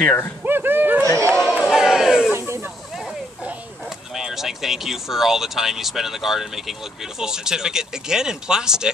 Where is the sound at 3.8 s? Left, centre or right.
Centre.